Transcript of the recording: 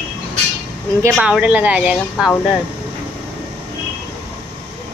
इनके पाउडर लगाया जाएगा, पाउडर।